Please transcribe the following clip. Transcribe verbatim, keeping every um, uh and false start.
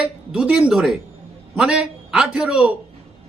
দুদিন ধরে, মানে আঠেরো।